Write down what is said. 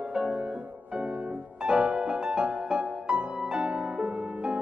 (no speech)